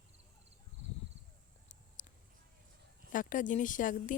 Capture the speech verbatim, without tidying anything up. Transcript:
একটা জিনিস একদিন।